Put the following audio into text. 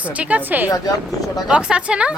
ঠিক আছে? 2200 টাকা। বক্স আছে না?